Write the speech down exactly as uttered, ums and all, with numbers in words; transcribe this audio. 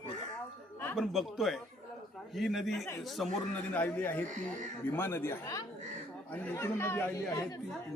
आपण बघतोय, ही नदी समोर नदी आलेली आहे ती भीमा नदी आहे आणि इकडून नदी आलेली आहे ती.